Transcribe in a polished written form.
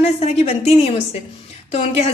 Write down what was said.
इस तरह की बनती नहीं है मुझसे। तो उनके।